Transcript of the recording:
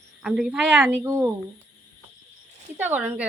আমি কি ফাইয়া আনি গো? কিতা করেন?